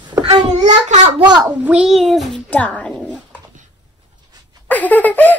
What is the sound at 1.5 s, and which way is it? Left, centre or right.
Speech, centre.